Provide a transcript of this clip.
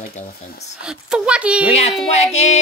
Like elephants. Thwackey! We got Thwackey!